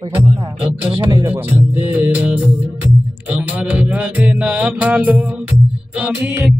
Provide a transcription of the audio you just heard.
ওইখানে না, ওইখানেই যাবো আমরা। চাঁদের আলো আমার লাগে না ভালো, আমি।